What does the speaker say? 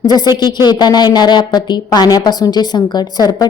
जसे की खेळताना येणाऱ्या आपत्ती, पाण्यापासूनचे संकट, सरपट.